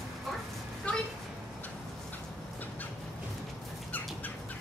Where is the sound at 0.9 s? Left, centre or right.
Centre.